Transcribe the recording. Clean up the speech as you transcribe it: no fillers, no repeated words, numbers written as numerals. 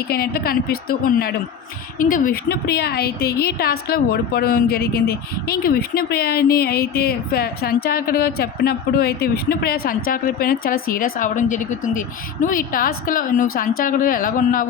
అయినట్లు కనిపిస్తూ ఉన్నాడు. ఇంకా విష్ణుప్రియ అయితే ఈ టాస్క్లో ఓడిపోవడం జరిగింది. ఇంక విష్ణుప్రియని అయితే సంచాలకుడిగా చెప్పినప్పుడు అయితే విష్ణుప్రియ సంచాలకుడి పైన చాలా సీరియస్ అవ్వడం జరుగుతుంది. నువ్వు ఈ టాస్క్లో నువ్వు సంచాలకుడిగా ఎలాగున్నావు?